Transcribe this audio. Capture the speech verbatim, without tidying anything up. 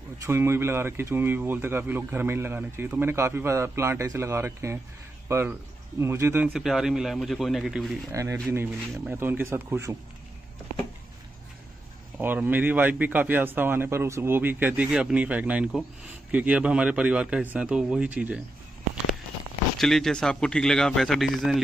छुई मुई भी लगा रखी है, छुई मुई भी बोलते काफ़ी लोग घर में ही लगाने चाहिए, तो मैंने काफ़ी प्लांट ऐसे लगा रखे हैं, पर मुझे तो इनसे प्यार ही मिला है, मुझे कोई नेगेटिविटी एनर्जी नहीं मिली है, मैं तो उनके साथ खुश हूँ। और मेरी वाइफ भी काफ़ी आस्थावान है, पर उस वो भी कहती है कि अब नहीं फेंकना इनको, क्योंकि अब हमारे परिवार का हिस्सा है, तो वही चीज़ है। चलिए, जैसा आपको ठीक लगा आप वैसा डिसीजन।